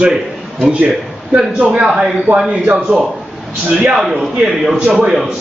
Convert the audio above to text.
所以同学，更重要还有一个观念叫做，只要有电流就会有。